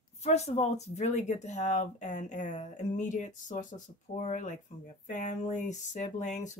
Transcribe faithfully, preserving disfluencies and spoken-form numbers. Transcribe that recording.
First of all, it's really good to have an uh, immediate source of support, like from your family, siblings.